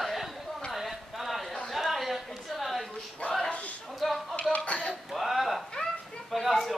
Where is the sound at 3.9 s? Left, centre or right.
Centre.